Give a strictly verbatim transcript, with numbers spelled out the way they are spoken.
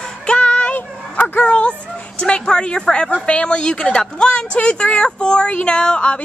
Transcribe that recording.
Guy or girls to make part of your forever family. You can adopt one, two, three, or four, you know, obviously.